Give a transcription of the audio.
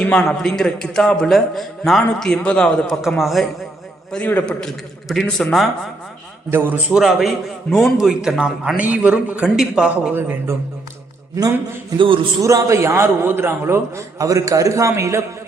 ஈமான் அப்படிங்கிற கிதாபுல 480வது பக்கமாக பதிவிடப்பட்டிருக்கு. அப்படின்னு சொன்னா இந்த ஒரு சூறாவை நோன்பு வைத்த நாம் அனைவரும் கண்டிப்பாக ஓத வேண்டும். இன்னும் இந்த ஒரு சூறாவை யார் ஓதுறாங்களோ அவருக்கு அருகாமையில